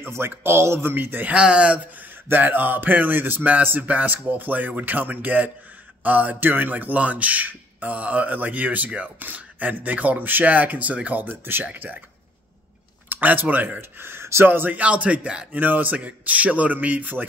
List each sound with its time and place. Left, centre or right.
0.0 s speech: right
1.3 s speech: centre
2.2 s speech: right
11.2 s speech: right
13.1 s speech: right
15.6 s speech: right